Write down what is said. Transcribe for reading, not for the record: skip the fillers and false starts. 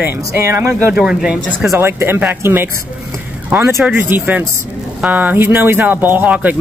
James. And I'm going to go Jordan James just because I like the impact he makes on the Chargers defense. He's not a ball hawk like